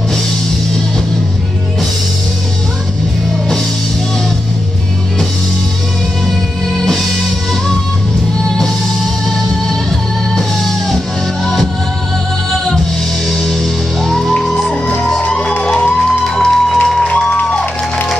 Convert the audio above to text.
Thank you so much.